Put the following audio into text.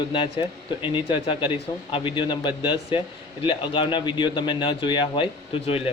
યોજના છે, તો એની ચર્ચા કરીશું. આ વિડીયો નંબર 10 છે, એટલે અગાઉના વિડીયો તમે ન જોયા હોય તો જોઈ લે.